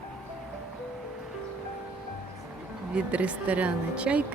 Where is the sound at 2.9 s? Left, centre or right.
Right.